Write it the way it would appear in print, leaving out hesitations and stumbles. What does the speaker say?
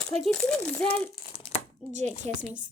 Paketini güzelce kesmek.